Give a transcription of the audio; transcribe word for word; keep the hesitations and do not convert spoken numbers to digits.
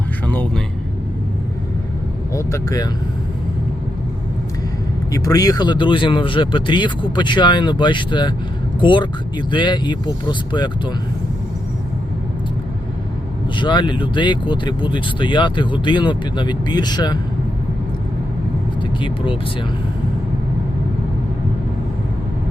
Шановний. От таке. І проїхали, друзі, ми вже Петрівку Почайну, бачите, корк іде і по проспекту. Жаль людей, котрі будуть стояти годину, під- навіть більше, в такій пробці.